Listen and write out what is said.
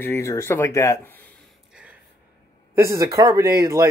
Or stuff like that. This is a carbonated light.